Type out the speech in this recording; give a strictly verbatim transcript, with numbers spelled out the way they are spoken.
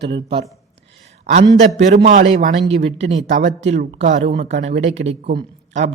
இருப்பார். அந்த பெருமாளை வணங்கிவிட்டு நீ தவத்தில் உட்காரு, உனக்கான விடை கிடைக்கும்.